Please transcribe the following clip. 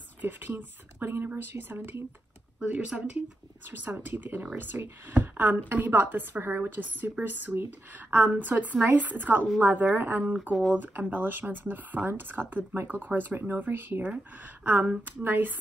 15th wedding anniversary, 17th? Was it your 17th? It's her 17th anniversary. And he bought this for her, which is super sweet. So it's nice. It's got leather and gold embellishments on the front. It's got the Michael Kors written over here. Nice.